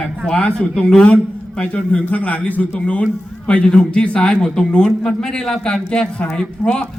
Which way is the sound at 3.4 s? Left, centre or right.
Centre.